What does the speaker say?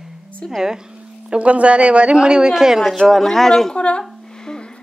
Ewe. Ubwo nzareba ari muri weekend Joanna hari. Urakora.